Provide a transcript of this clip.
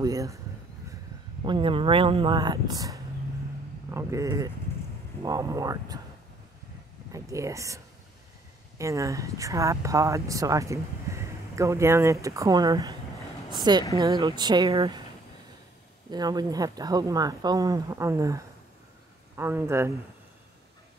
With one of them round lights. I'll get it at Walmart, I guess. And a tripod so I can go down at the corner, sit in a little chair. Then I wouldn't have to hold my phone on the.